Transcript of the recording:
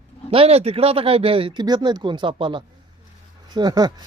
नाही नाही, तिकडं आता काय भ्याय, ती भेट नाहीत कोण सापाला.